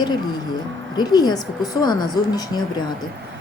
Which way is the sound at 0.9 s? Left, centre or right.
Centre.